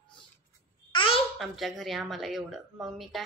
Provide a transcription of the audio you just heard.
आमच्या घरी आम्हाला एवढं. मग मी काय.